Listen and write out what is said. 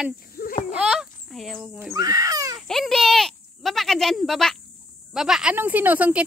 Oh, ayaw, huwag mo ibigay. Hindi! Baba ka dyan, baba. Baba, anong sinusungkit?